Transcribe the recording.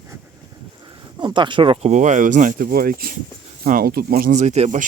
Ну так широко буває, ви знаєте, буває якісь. А, отут можна зайти, я бачу.